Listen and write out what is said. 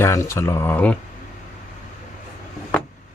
จารย์ฉลอง